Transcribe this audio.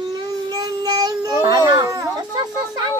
Paano?